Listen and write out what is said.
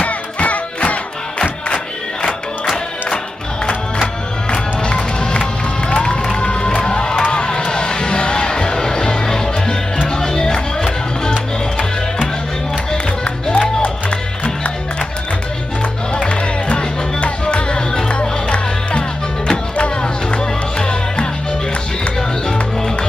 Que siga la rumba.